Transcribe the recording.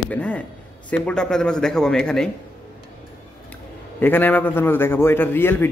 দেখবেন। হ্যাঁ, স্যাম্পলটা আপনাদের মাঝে দেখাবো আমি এখানে আমি আপনাদের মাঝে দেখাবো। এটা রিয়েল।